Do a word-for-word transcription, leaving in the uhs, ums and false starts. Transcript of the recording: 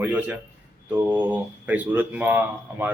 મળ્યો છે. તો ભાઈ, સુરતમાં અમારા.